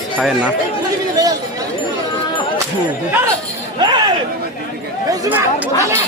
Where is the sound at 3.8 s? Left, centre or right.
Centre.